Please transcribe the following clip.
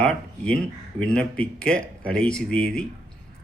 .in. விண்ணப்பிக்க கடைசி தேதி.